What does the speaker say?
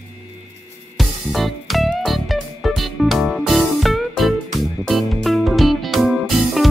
(no speech)